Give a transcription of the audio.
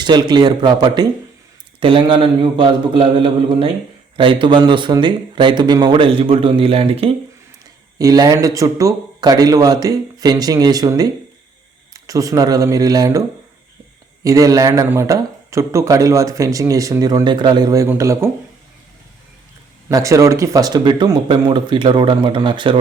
Crystal clear property. Telangana new పాస్బుక్లు అవైలబుల్గా ఉన్నాయి. రైతు బంధు వస్తుంది, రైతు బీమా కూడా ఎలిజిబిలిటీ ఉంది ఈ ల్యాండ్కి. ఈ ల్యాండ్ చుట్టూ కడిలు వాతి ఫెన్సింగ్ వేసి ఉంది. చూస్తున్నారు కదా మీరు ఈ ల్యాండ్, ఇదే ల్యాండ్ అనమాట. చుట్టూ కడిలు వాతి ఫెన్సింగ్ వేసి ఉంది 2 ఎకరాల 20 గుంటలకు. నక్ష రోడ్కి ఫస్ట్ బిట్టు 33 ఫీట్ల రోడ్ అనమాట. నక్ష రోడ్.